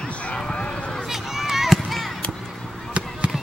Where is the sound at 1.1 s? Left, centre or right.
Centre.